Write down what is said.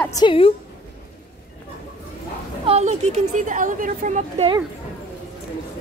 Two. Oh, look, you can see the elevator from up there.